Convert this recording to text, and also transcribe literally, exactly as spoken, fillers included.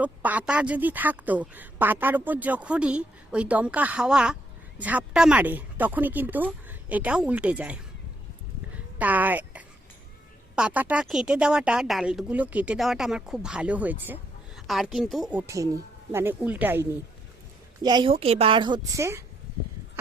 পাতা যদি থাকতো, পাতার উপর যখনই ওই দমকা হাওয়া ঝাপটা মারে তখনই কিন্তু এটা উল্টে যায়। তা পাতাটা কেটে দেওয়াটা, ডালগুলো কেটে দেওয়াটা আমার খুব ভালো হয়েছে, আর কিন্তু ওঠেনি, মানে উল্টায়নি। যাই হোক, এবার হচ্ছে।